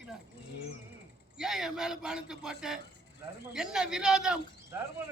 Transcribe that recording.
ஏன் என் மேல பானத்தை போட்ட? என்ன விரோதம்?